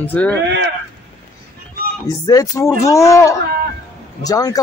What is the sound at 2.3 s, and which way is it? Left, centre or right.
Speech, centre.